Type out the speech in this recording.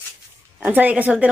Unsay ikasulti?